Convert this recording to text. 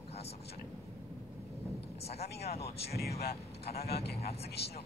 観測所で、相模川の中流は神奈川県厚木市の。